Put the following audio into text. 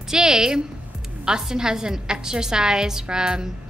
Today, Austin has an exercise from